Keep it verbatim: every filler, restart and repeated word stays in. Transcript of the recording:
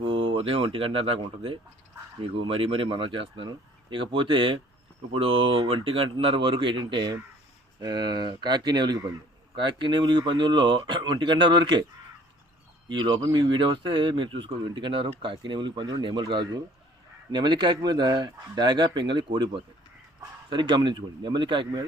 ఉదయం ఒంటి గంట దాకా ఉంటుంది. మీకు మరీ మరీ మనం చేస్తున్నాను. ఇకపోతే ఇప్పుడు ఒంటి గంటన్నర వరకు ఏంటంటే కాకి నెమలికి పందెం. కాకి నెమలికి పందెంలో ఒంటి గంటన్నర వరకే. ఈ లోపల మీ వీడియో వస్తే మీరు చూసుకోవచ్చు. ఒంటి గంట వరకు కాకి నెమలికి పందెం నెమలి రాజు నెమలి కాకి మీద డాగా పింగళి కోడిపోతాయి. సరిగ్గా గమనించుకోండి, నెమలి కాకి మీద.